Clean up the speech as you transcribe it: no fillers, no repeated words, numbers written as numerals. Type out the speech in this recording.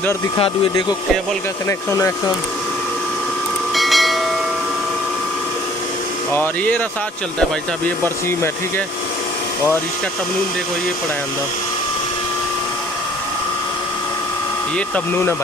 इधर दिखा दूँ, ये देखो केबल का कनेक्शन वनेक्शन। और ये रसाद चलता है भाई साहब, ये बरसीम है, ठीक है। और इसका टबनून देखो ये पड़ा है अंदर, ये टबनून है।